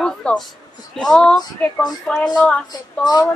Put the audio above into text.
Gusto. Oh, qué consuelo hace todo.